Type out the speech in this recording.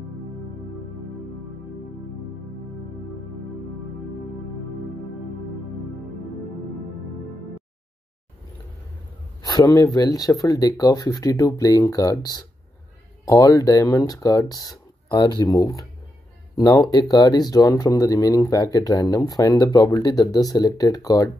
From a well-shuffled deck of 52 playing cards, all diamond cards are removed. Now a card is drawn from the remaining pack at random. Find the probability that the selected card